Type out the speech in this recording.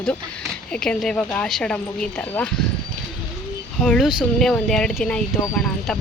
ಯಾಕೆಂದರೆ ಇವಾಗ ಆಷಾಢ ಮುಗೀತಲ್ವ, ಅವಳು ಸುಮ್ಮನೆ ಒಂದೆರಡು ದಿನ ಇದ್ದು ಹೋಗೋಣ ಅಂತ.